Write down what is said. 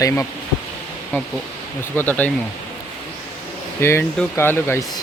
Time Appu. ಎಷ್ಟು ಗೊತ್ತಾ time? 8:15 guys.